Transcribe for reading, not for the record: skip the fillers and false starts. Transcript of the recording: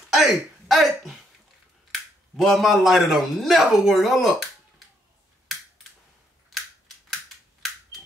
Hey, hey. Boy, my lighter don't never work. Hold up.